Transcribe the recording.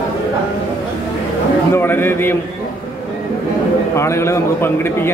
ഇന്ന് വളരെയധികം ആളുകളെ നമുക്ക് പങ്കെടുപ്പിക്കാൻ.